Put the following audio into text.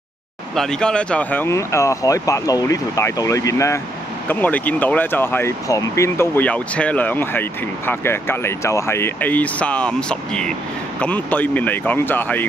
嗱，而家咧就響海八路呢條大道裏邊咧，咁我哋見到咧就係旁邊都會有車輛係停泊嘅，隔離就係 A32，咁對面嚟講就係。